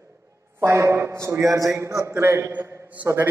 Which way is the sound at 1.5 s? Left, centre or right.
Right.